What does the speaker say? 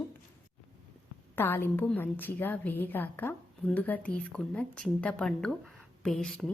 తాలింపు మంచిగా వేగాక ముందుగా తీసుకున్న చింతపండు పేస్ట్ని.